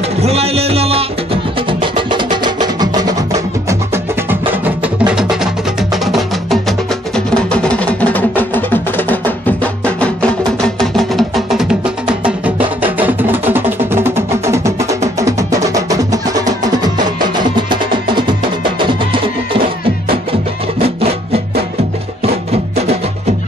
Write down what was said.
Lay lay la la.